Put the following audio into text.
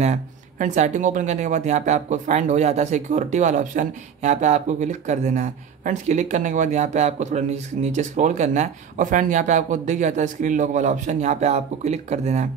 Friends setting open करने के बाद यहाँ पे आपको फाइंड हो जाता है सिक्योरिटी वाला ऑप्शन, यहाँ पे आपको क्लिक कर देना है। फ्रेंड्स क्लिक करने के बाद यहाँ पे आपको थोड़ा नीचे स्क्रॉल करना है और फ्रेंड्स यहाँ पे आपको दिख जाता है स्क्रीन लॉक वाला ऑप्शन, यहाँ पे आपको क्लिक कर देना है।